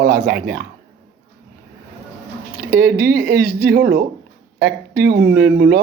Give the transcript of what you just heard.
বলা যায় না। ADHD হলো একটি উন্নয়নমূলক।